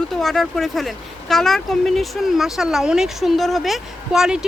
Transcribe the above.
দ্রুত অর্ডার করে ফেলেন। কালার কম্বিনেশন মাশাআল্লাহ অনেক সুন্দর হবে, কোয়ালিটি।